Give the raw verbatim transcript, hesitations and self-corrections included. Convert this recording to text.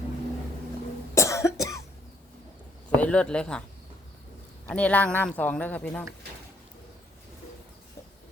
สวยเลิศเลยค่ะ อันนี้ล่างน้ำสองเด้อค่ะพี่น้อง